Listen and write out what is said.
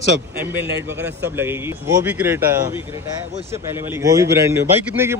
सब ambient light वगैरह सब लगेगी। वो भी क्रेटा है, वो भी क्रेटा है, वो इससे पहले वाली वो भी ब्रांड न्यू। भाई कितने की?